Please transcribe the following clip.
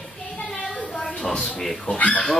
Toss me a cup.